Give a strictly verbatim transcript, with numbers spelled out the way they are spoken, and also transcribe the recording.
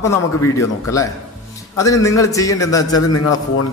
അപ്പോൾ നമുക്ക് വീഡിയോ നോക്കാം അല്ലേ? അതിന് നിങ്ങൾ ചെയ്യേണ്ടത് എന്താ വെച്ചാൽ നിങ്ങളെ ഫോൺ.